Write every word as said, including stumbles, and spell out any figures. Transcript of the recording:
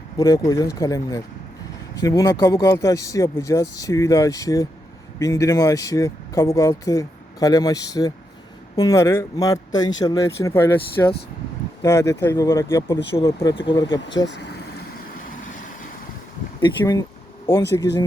Buraya koyacağınız kalemler. Şimdi buna kabuk altı aşısı yapacağız. Çivili aşı, bindirim aşı, kabuk altı kalem aşısı. Bunları Mart'ta inşallah hepsini paylaşacağız. Daha detaylı olarak, yapılışı olarak, pratik olarak yapacağız. Ekim'in on sekizinde.